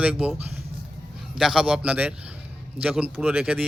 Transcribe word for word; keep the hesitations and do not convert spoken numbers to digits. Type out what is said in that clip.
দেখবো, দেখাবো আপনাদের। দেখুন পুরো রেখে দিয়ে।